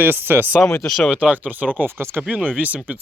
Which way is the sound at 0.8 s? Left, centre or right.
Centre.